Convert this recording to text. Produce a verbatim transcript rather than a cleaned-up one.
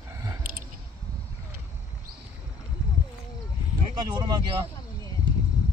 여기까지 오르막이야.